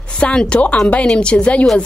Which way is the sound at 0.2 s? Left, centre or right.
Centre.